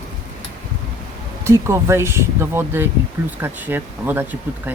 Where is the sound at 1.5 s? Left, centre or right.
Centre.